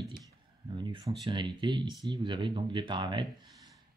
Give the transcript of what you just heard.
Le menu fonctionnalité, ici vous avez donc des paramètres.